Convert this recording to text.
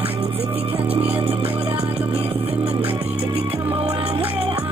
If you catch me at the border, I got visas in my name. If you come around here.